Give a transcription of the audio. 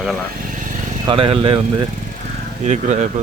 பார்க்கலாம். கடைகளில் வந்து இருக்கிற.